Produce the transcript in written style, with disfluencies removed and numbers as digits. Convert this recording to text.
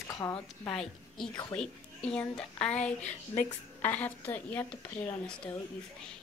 Called by Equate, and you have to put it on the stove.